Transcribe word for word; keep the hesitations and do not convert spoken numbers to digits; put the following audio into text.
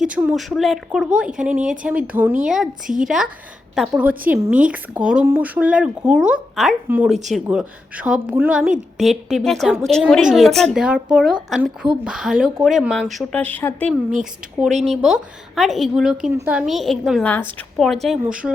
কিছু মশলা অ্যাড করব। এখানে নিয়েছি আমি ধনিয়া, জিরা, তারপর হচ্ছে মিক্স গরম মশলার গুঁড়ো আর মরিচের গুঁড়ো। সবগুলো আমি দেড় টেবিল চামচ করে নিয়েছি। দেওয়ার পরও আমি খুব ভালো করে মাংসটার সাথে মিক্সড করে নিব। আর এগুলো কিন্তু আমি একদম লাস্ট পর্যায়ে মশলা।